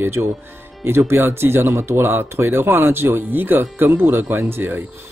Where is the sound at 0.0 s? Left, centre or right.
Right.